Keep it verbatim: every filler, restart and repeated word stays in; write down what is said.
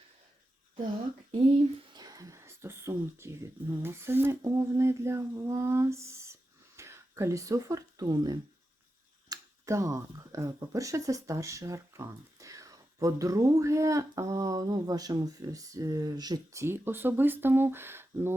Так, і стосунки, відносини, овни, для вас. Колесо фортуни. Так, е, по-перше, це старший аркан. По-друге, ну, в вашому житті особистому, ну,